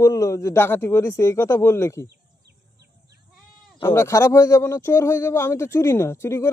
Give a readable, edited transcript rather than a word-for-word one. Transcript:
বললো যে ডাকাতি করিস, এই কথা বললে কি আমরা খারাপ হয়ে যাব না চোর হয়ে যাব? আমি তো চুরি না, চুরি করে।